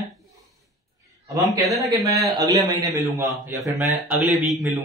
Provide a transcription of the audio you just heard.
अब हम कहते हैं ना कि मैं अगले महीने मिलूंगा या फिर मैं अगले वीक मिलूंगा।